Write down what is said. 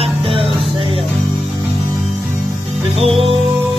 Does sail before.